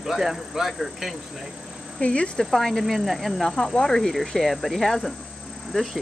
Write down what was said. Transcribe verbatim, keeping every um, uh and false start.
Black, black or king snake. He used to find them in the in the hot water heater shed, but he hasn't this year.